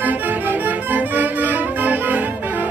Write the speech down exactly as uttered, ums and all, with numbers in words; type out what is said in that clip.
(no speech)